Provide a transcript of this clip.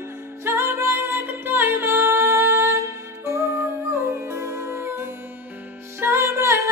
Shine bright like a diamond. Ooh, shine bright.